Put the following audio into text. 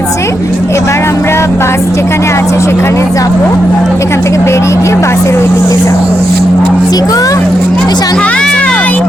এবার আমরা বাস যেখানে আছে সেখানে যাব, এখান থেকে বেরিয়ে গিয়ে বাসের ওই দিকে যাব। চিকু, তুই।